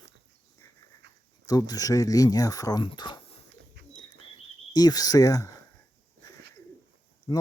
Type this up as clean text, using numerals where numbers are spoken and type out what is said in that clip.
Тут вже лінія фронту. І все.